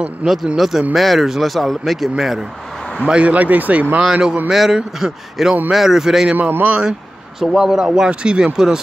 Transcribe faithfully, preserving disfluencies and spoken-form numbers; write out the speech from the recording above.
Nothing, nothing matters unless I make it matter. Like they say, mind over matter. It don't matter if it ain't in my mind. So why would I watch T V and put on